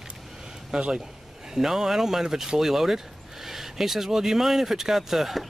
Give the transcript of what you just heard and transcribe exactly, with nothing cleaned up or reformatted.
I was like, no, I don't mind if it's fully loaded. He says, well, do you mind if it's got the